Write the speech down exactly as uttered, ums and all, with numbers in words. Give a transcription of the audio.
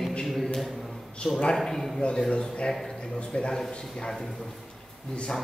Civile sull'archivio dello, dell'ospedale psichiatrico di San